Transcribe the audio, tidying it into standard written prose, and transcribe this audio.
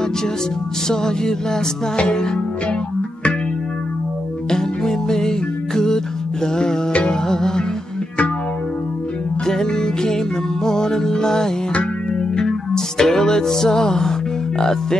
I just saw you last night, and we made good love. Then came the morning light. Still it's all I think.